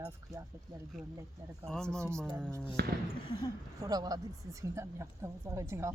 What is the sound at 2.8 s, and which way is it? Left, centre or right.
Speech, right.